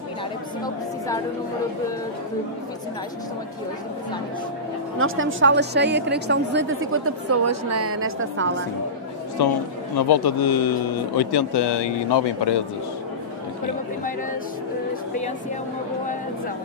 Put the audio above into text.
É possível precisar o número de profissionais que estão aqui hoje, de empresários? Nós temos sala cheia, creio que estão 250 pessoas nesta sala. Sim. Estão na volta de 89 empresas. Para uma primeira experiência é uma boa adesão.